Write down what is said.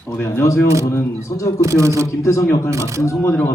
네, 안녕하세요. 저는 선재업구태어에서 김태성 역할 맡은 송건이라고.